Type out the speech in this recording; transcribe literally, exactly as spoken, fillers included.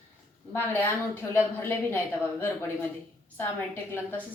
बांगड्या आणून ठेवल्यात, भरल्या बी नाही बघा गडबडीमध्ये. सामान टेकलं आणि तसंच.